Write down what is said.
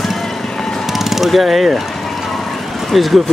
What we got here? These goofy.